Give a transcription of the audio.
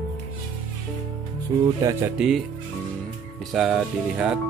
Sudah jadi, bisa dilihat.